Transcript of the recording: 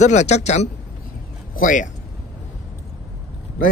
Rất là chắc chắn, khỏe. Đây.